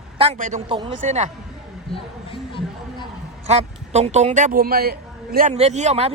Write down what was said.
ตั้งไปตรงๆ ไม่ใช่นะ ครับ ตรงๆ แต่ผมไปเลื่อนเวทีออกมา